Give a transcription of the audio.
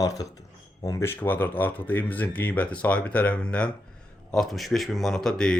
Artıqdır. 15 kvadrat artıqdır. Evimizin qiyməti sahibi tərəfindən 65 min manata deyilir.